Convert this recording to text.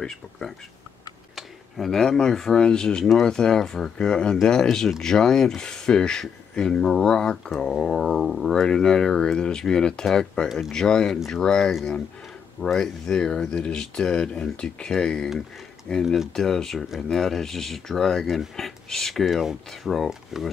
Facebook. Thanks. And that, my friends, is North Africa, and that is a giant fish in Morocco, or right in that area, that is being attacked by a giant dragon right there that is dead and decaying in the desert. And that is his dragon scaled throat. It was